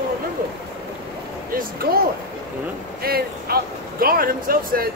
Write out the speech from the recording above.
Remember, it's gone. And God himself said,